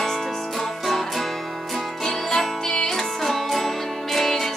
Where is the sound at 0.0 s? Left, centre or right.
Centre.